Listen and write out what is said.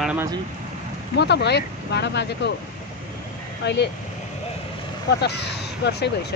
भाँडा माझे? म त भयो भाँडा माझेको अहिले 50 वर्षै भइसक्यो।